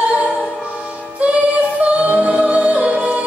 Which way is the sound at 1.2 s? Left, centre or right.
Right.